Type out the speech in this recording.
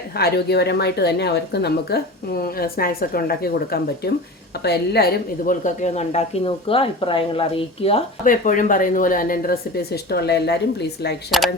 ആരോഗ്യപരമായിട്ട് തന്നെ അവർക്ക് നമുക്ക് സ്നാക്സൊക്കെ ഉണ്ടാക്കി കൊടുക്കാൻ പറ്റും. അപ്പോൾ എല്ലാവരും ഇതുപോലൊക്കെ ഒന്ന് ഉണ്ടാക്കി നോക്കുക, അഭിപ്രായങ്ങൾ അറിയിക്കുക. അപ്പോൾ എപ്പോഴും പറയുന്ന പോലെ തന്നെ എന്റെ റെസിപ്പീസ് ഇഷ്ടമുള്ള എല്ലാവരും please like, share and